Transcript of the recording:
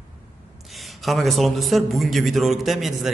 Hammaga salom do'stlar. Bugungi videorolikda men sizlarga.